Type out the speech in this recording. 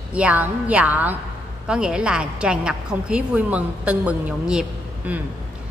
Dọn dọn có nghĩa là tràn ngập không khí vui mừng, tưng bừng nhộn nhịp. Ừ.